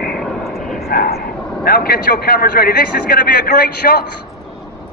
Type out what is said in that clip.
Now get your cameras ready. This is going to be a great shot.